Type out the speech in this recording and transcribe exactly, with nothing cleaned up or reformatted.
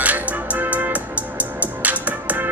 (no speech)